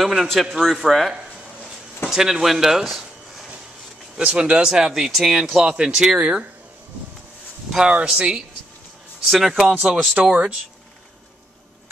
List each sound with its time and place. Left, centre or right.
0.0 s a man's voice: centre
2.0 s speech: centre
4.2 s speech: right
7.8 s speech: centre
9.8 s speech: centre